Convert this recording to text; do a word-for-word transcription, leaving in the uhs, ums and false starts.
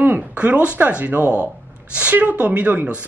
黒下地の白と緑のス